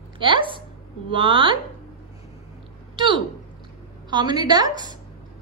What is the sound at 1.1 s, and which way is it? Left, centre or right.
Speech, centre.